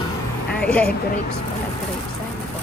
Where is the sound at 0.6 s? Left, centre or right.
Centre.